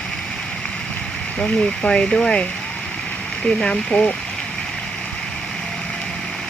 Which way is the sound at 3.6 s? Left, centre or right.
Centre.